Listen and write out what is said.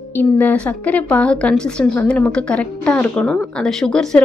இந்த சர்க்கரை பாகு கன்சிஸ்டன்ஸ் வந்து நமக்கு கரெக்டாக இருக்கணும். அந்த சுகர் சிரப்.